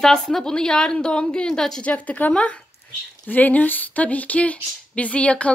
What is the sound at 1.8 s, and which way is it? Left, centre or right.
Speech, centre.